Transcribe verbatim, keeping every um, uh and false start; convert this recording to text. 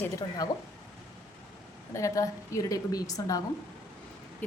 ചെയ്തിട്ടുണ്ടാകും. അതിനകത്ത് ഈ ഒരു ടൈപ്പ് ബീഡ്സ് ഉണ്ടാകും.